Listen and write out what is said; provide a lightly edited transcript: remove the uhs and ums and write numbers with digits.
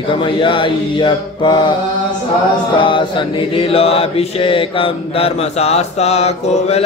అయ్యప్ప సన్నిధిలో అభిషేకం ధర్మశాస్త్ర కోవెల.